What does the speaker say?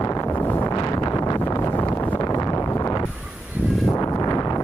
(no speech)